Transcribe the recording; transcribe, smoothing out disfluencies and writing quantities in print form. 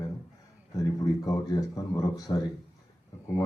నేను ఇప్పుడు కవర్ చేస్తాను. మరొకసారి కుమార్.